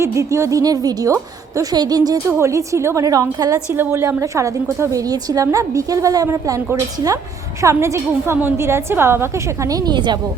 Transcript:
দ্বিতীয় দিনের ভিডিও। তো সেই দিন যেহেতু হোলি ছিল, মানে রং খেলা ছিল বলে আমরা সারাদিন কোথাও বেরিয়েছিলাম না। বিকেলবেলায় আমরা প্ল্যান করেছিলাম সামনে যে গুম্ফা মন্দির আছে বাবা মাকে সেখানেই নিয়ে যাব।